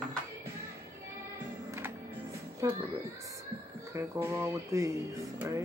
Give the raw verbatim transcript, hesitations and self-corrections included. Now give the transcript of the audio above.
Peppermints. Can't go wrong with these, right?